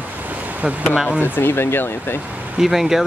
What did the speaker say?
The mountain. It's an Evangelion thing. Evangelion.